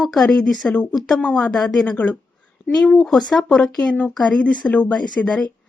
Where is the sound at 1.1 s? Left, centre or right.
Centre.